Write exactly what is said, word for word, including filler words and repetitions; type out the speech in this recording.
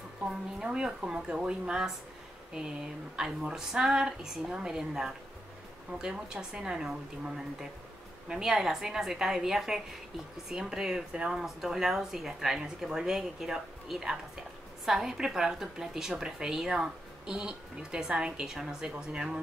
Con mi novio es como que voy más eh, a almorzar y si no merendar. Como que hay mucha cena no últimamente. Mi amiga de la cena se está de viaje y siempre cenábamos en todos lados y la extraño. Así que volvé, que quiero ir a pasear. ¿Sabés preparar tu platillo preferido? Y, y ustedes saben que yo no sé cocinar mucho.